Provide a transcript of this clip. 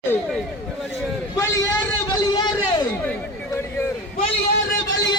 வெளியேறு, வெளியேறு, வெளியேறு, வெளியேறு.